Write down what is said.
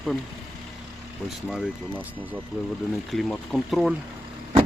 Ось навіть у нас назад виведений клімат-контроль.